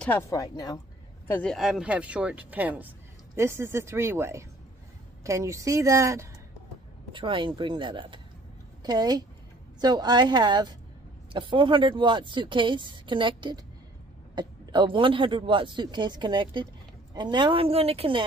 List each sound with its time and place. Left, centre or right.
0.0 s speech: centre; by 18.2 s right